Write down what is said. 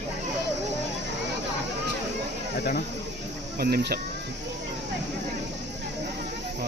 ಆಯ್ತಣ್ಣ. ಒಂದು ನಿಮಿಷ.